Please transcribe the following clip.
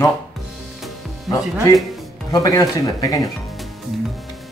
No. No, sí, son pequeños chicles, pequeños.